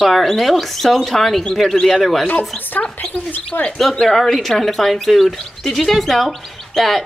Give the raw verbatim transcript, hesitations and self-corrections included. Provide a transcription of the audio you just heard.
And they look so tiny compared to the other ones. Oh, stop pecking his foot. Look, they're already trying to find food. Did you guys know that